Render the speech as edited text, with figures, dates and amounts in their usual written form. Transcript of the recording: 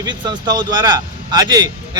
વિવિધ સંસ્થાઓ દ્વારા આજે.